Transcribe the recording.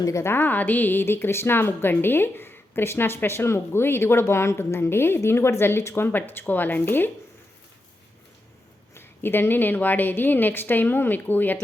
ఉంది కదా, అది ఇది కృష్ణా ముగ్గు అండి, కృష్ణా స్పెషల్ ముగ్గు. ఇది కూడా బాగుంటుందండి. దీన్ని కూడా జల్లించుకొని పట్టించుకోవాలండి. ఇదండి నేను వాడేది. నెక్స్ట్ టైము మీకు ఎట్లా.